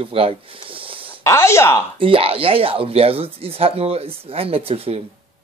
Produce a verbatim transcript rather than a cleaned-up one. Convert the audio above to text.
Gefragt. Ah ja! Ja, ja, ja. Und Versus ist halt nur ist ein Metzelfilm.